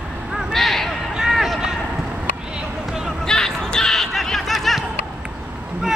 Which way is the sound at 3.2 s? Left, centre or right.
Centre.